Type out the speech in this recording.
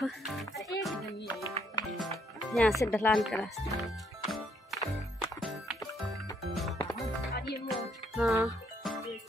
यहाँ से ढलान का रास्ता। हाँ।